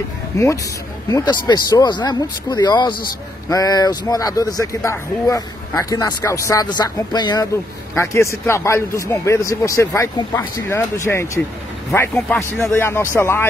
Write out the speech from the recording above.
Muitas pessoas, né? Muitos curiosos, os moradores aqui da rua, aqui nas calçadas, acompanhando aqui esse trabalho dos bombeiros. E você vai compartilhando, gente. Vai compartilhando aí a nossa live.